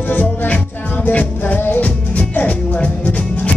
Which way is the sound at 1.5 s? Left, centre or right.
Left.